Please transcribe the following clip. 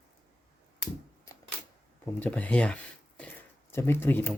ผมจะพยายาม จะไม่กรีดลง